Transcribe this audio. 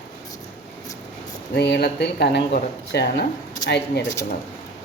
നീളത്തിൽ കനം കുറച്ചാണ് അരിഞ്ഞെടുക്കുന്നത്.